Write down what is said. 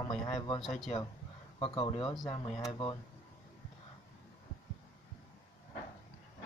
12V xoay chiều qua cầu diode ra 12V.